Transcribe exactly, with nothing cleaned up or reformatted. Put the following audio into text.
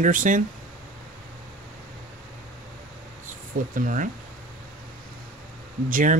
Anderson. Let's flip them around. Jeremy.